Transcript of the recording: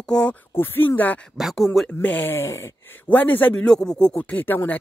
Kofinga Bakongole, mais wana eza biloko bokoki kotraiter yango na.